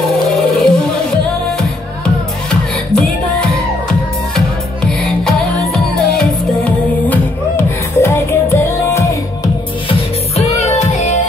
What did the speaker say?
You were better, deeper. I was in the spell, like a deadly.